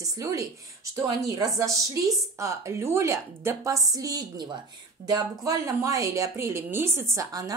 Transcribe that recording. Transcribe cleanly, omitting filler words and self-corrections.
С Лёлей, что они разошлись, а Лёля до последнего, до буквально мая или апреля месяца она